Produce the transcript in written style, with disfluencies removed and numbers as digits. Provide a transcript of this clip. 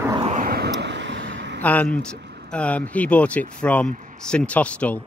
And he bought it from Sintostal.